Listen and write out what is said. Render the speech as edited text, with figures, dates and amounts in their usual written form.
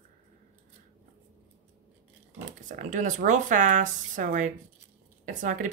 Like I said, I'm doing this real fast, so it's not going to